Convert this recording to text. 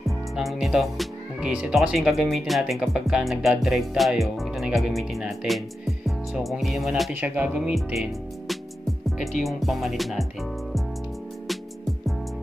Ng nito, ng case. Ito kasi yung gagamitin natin kapag ka nagda-drive tayo, ito na yung gagamitin natin. So, kung hindi naman natin siya gagamitin, ito yung pamalit natin.